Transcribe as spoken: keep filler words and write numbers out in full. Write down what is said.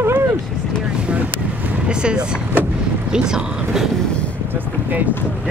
This is Jason. Just in case.